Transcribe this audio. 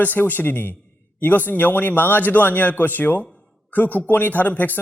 세우시리니 이것은 영원히 망하지도 아니할 것이요 그 국권이 다른 백성.